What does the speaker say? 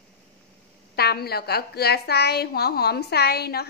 ตำแล้วก็เอาเกลือใส่ หัวหอมใส่เนาะ